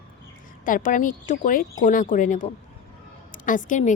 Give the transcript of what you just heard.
তারপর আমি একটু করে কোনা করে নেব। আজকের।